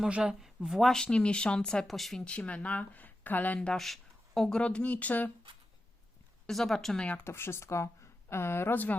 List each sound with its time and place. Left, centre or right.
0.1 s a woman's voice: centre
1.0 s speech: centre
2.2 s speech: centre
3.8 s speech: centre
4.6 s speech: left
6.5 s speech: centre
7.3 s a woman's voice: left